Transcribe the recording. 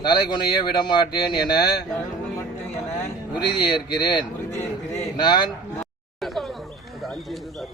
தலைகுனிய விடமாட்டேன் என உறுதியேற்கிறேன். நான்.